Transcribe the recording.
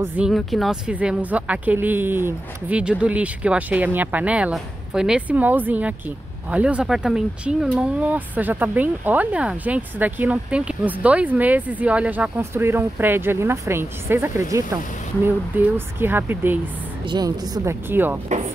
Que nós fizemos aquele vídeo do lixo que eu achei a minha panela, foi nesse mallzinho aqui. Olha os apartamentinhos, nossa, já tá bem... Olha, gente, isso daqui não tem uns 2 meses e olha, já construíram o prédio ali na frente. Vocês acreditam? Meu Deus, que rapidez. Gente, isso daqui, ó,